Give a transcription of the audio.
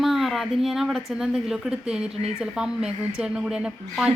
മാറാതെ ഞാൻ അവിടെ ചെന്ന് എന്തെങ്കിലുമൊക്കെ എടുത്തു കഴിഞ്ഞിട്ടുണ്ടെങ്കിൽ ചിലപ്പോൾ അമ്മയും ചേട്ടനും കൂടി എന്നെ.